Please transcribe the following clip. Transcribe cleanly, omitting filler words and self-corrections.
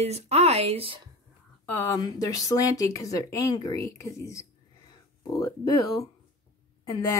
His eyes, they're slanted because they're angry, because he's Bullet Bill. And then